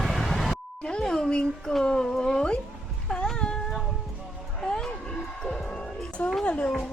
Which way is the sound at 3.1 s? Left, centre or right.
Centre.